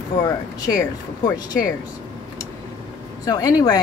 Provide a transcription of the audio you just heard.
For chairs, for porch chairs. So anyway,